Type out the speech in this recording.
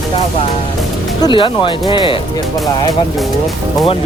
9 บาท ก็เหลือหน่อยแท้ เฮ็ดบ่หลายวันหยุด โอ้วัน